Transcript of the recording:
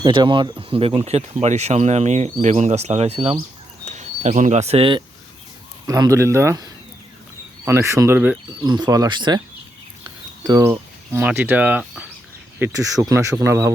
এটা আমার বেগুন ক্ষেত, বাড়ির সামনে আমি বেগুন গাছ লাগাইছিলাম। এখন গাছে আলহামদুলিল্লাহ অনেক সুন্দর ফল আসছে। তো মাটিটা একটু শুকনা শুকনা ভাব।